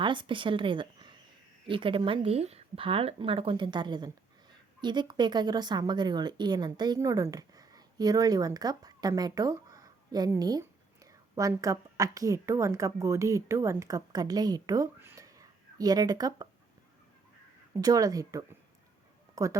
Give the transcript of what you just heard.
ಭಾಳ ಸ್ಪೆಷಲ್ ರೀ ಇದು. ಈ ಕಡೆ ಮಂದಿ ಭಾಳ ಮಾಡ್ಕೊಂಡು ತಿಂತಾರೆ ರೀ ಇದನ್ನು. ಇದಕ್ಕೆ ಬೇಕಾಗಿರೋ ಸಾಮಗ್ರಿಗಳು ಏನಂತ ಈಗ ನೋಡೋಣ ರೀ. ಈರುಳ್ಳಿ 1 ಕಪ್, ಟೊಮೆಟೊ, ಎಣ್ಣೆ, 1 ಕಪ್ ಅಕ್ಕಿ ಹಿಟ್ಟು, 1 ಕಪ್ ಗೋಧಿ ಹಿಟ್ಟು, 1 ಕಪ್ ಕಡಲೆ ಹಿಟ್ಟು, 2 ಕಪ್ ಜೋಳದ ಹಿಟ್ಟು, ಕೊತ್ತಂಬರಿ.